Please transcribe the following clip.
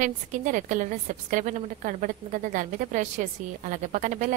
Friends, కింద red colour subscribe అని కనబడుతుంది కదా, దాని మీద ప్రెస్ చేసి అలాగే పక్కన బెల్.